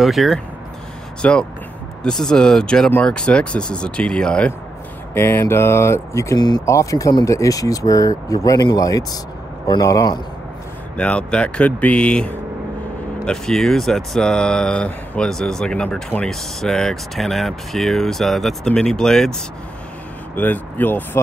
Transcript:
Here. So this is a Jetta Mk6, this is a TDI, and you can often come into issues where your running lights are not on. Now that could be a fuse. That's what is this, like a number 26, 10 amp fuse. That's the mini blades that you'll